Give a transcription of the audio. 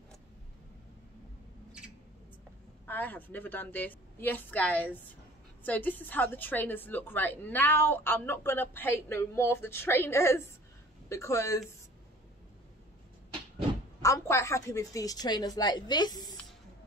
I have never done this. Yes guys, so this is how the trainers look right now. I'm not gonna paint no more of the trainers because I'm quite happy with these trainers like this.